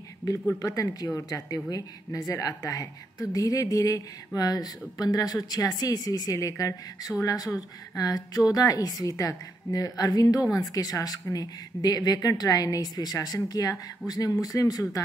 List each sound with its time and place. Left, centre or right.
0.6 s speech: left